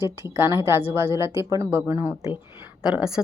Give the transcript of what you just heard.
जे ठिकाण आहेत आजूबाजूला ते पण बघणं होते. तर असं.